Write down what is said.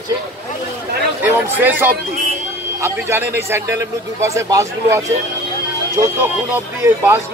এবং শেষ অবধি আপনি জানেন এই সেন্ট্রাল এভিনিউ দুপাশে বাসগুলো আছে, যতক্ষণ অবধি এই বাস।